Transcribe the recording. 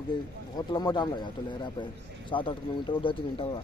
बहुत लंबा जाम लगा तो लहरा पे 7-8 किलोमीटर और 2 घंटा।